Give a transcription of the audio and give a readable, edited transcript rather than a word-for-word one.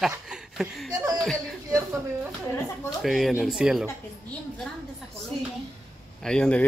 Ya no vivo en el infierno, digo. Pero esa colonia Estoy en el cielo. Que es bien grande esa colonia. Sí. Ahí donde vive.